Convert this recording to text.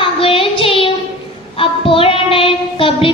വാങ്ങുകയും ചെയ്യും. അപ്പോഴാണ് കമ്പിളി.